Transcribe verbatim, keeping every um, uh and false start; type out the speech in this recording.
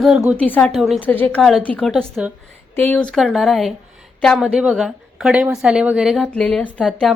घरगुती साठवणीचं जे काळं तिखट असतं ते यूज करणार आहे. त्यामध्ये बघा खडे मसाले वगैरे घातलेले असतात. त्या.